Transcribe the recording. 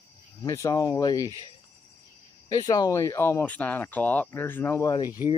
It's only almost 9 o'clock. There's nobody here.